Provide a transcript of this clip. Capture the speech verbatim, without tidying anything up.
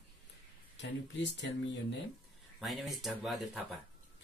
Can you please tell me your name? My name is Dhak Bahadur Thapa.